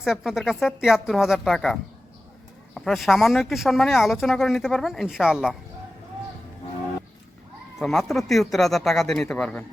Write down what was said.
আপনাদের কাছে 73,000 টাকা। আপনারা সামান্য একটু সম্মানে আলোচনা করে নিতে পারবেন ইনশাআল্লাহ। তো মাত্র 73,000 টাকা দিয়ে নিতে পারবেন।